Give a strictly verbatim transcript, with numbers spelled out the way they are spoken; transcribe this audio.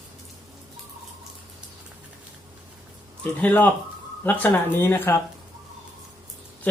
ติดให้รอบลักษณะนี้นะครับ